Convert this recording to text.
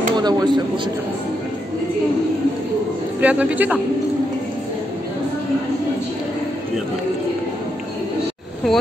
Удовольствие кушать. Приятного аппетита! Приятно. Вот.